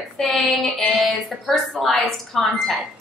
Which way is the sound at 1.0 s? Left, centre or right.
Centre.